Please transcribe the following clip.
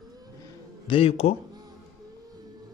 There you go.